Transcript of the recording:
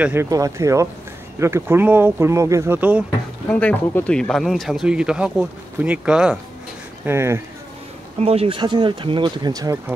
될 것 같아요. 이렇게 골목 골목에서도 상당히 볼 것도 많은 장소이기도 하고 보니까, 예, 한 번씩 사진을 담는 것도 괜찮을 것.